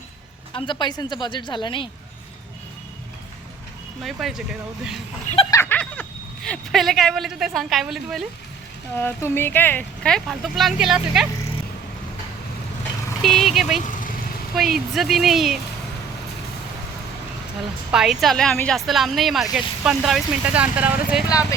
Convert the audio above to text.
आमचं पैशांचं बजेट झालं नाही. नाही पाहिजे काय, राहू दे. पहिले काय बोलले तू ते सांग, काय बोलले तू पहिले? तुम्ही काय काय फालतू प्लॅन केला असेल काय? ठीक आहे बाई, कोई इज्जत ही नाही आहे. चला, पायी चालू आहे आम्ही, जास्त लांब नाही आहे मार्केट, 15-20 मिनिटाच्या अंतरावरच आहे.